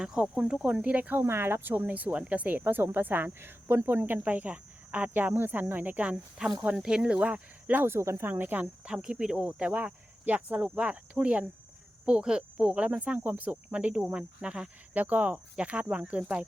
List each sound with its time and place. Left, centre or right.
0.0 s speech: centre
1.3 s speech: right
7.8 s speech: right
8.2 s speech: right
8.8 s speech: centre